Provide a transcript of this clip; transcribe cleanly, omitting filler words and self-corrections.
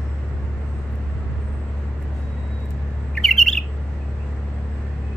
(no speech)